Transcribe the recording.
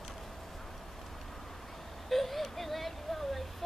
It landed on my